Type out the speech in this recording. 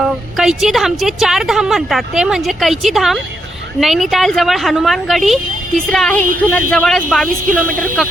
कैची धामचे चार धाम म्हणतात, ते म्हणजे कैची धाम, नैनिताल जवळ हनुमानगडी, तिसरं आहे इथूनच जवळच 22 किलोमीटर.